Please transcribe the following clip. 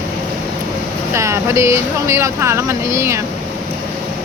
แต่พอดีช่วงนี้เราทานแล้วมันไอ้นี่ไง